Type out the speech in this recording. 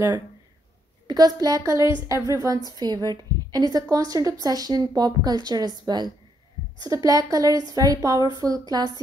Because black color is everyone's favorite and is a constant obsession in pop culture as well. So the black color is very powerful, classy.